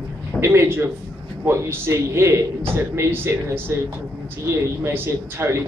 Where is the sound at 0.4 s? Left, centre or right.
Right.